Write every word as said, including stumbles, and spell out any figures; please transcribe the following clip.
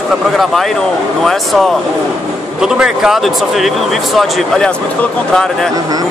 Para programar e não, não é só o, todo o mercado de software livre não vive só de, aliás, muito pelo contrário, né? Uhum. Não.